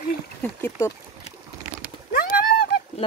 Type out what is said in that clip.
Kitot.